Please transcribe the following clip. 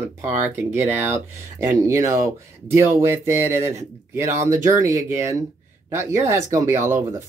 And park and get out and, you know, deal with it and then get on the journey again. Now, your ass going to be all over the